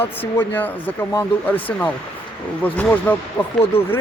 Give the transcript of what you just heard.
Сегодня за команду «Арсенал». Возможно, по ходу игры.